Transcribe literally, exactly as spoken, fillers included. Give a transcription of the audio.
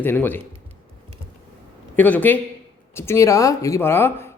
되는 거지. 여기까지 오케이? 집중해라. 여기 봐라.